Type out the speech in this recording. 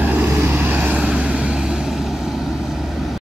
(no speech)